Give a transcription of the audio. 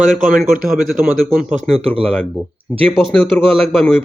তোমাদের কমেন্ট করতে হবে যে তোমাদের কোন প্রশ্নের উত্তরগুলো লাগবে। যে প্রশ্নের উত্তরগুলো লাগবে আমি ওই।